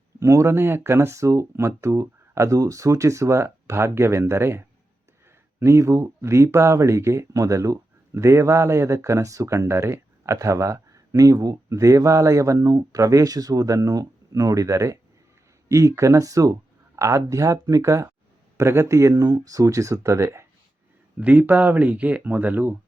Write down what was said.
ಮೂರನೆಯ ಕನಸು ಮತ್ತು ಅದು ಸೂಚಿಸುವ ಭಾಗ್ಯವೆಂದರೆ, ನೀವು ದೀಪಾವಳಿಗೆ ಮೊದಲು ದೇವಾಲಯದ ಕನಸು ಕಂಡರೆ ಅಥವಾ ನೀವು ದೇವಾಲಯವನ್ನು ಪ್ರವೇಶಿಸುವುದನ್ನು ನೋಡಿದರೆ, ಈ ಕನಸು ಆಧ್ಯಾತ್ಮಿಕ ಪ್ರಗತಿಯನ್ನು ಸೂಚಿಸುತ್ತದೆ. ದೀಪಾವಳಿಗೆ ಮೊದಲು.